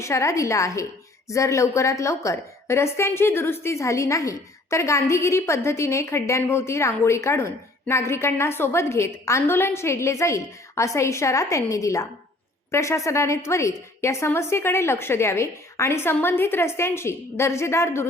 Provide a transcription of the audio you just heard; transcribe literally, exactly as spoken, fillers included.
इशारा दिला आहे. जर लवकरात लवकर रस्त्यांची दुरुस्ती झाली नाही तर गांधीगिरी पद्धतीने खड्ड्यांभोवती रांगोळी काढून नागरिकांना सोबत घेत आंदोलन छेडले जाईल, असा इशारा त्यांनी दिला. प्रशासनाने त्वरित या समस्येकडे लक्ष द्यावे आणि संबंधित रस्त्यांची दर्जेदार दुरुस्ती.